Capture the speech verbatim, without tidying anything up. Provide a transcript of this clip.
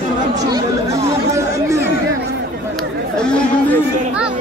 أيوب.